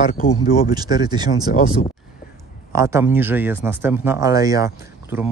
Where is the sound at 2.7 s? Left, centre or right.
Centre.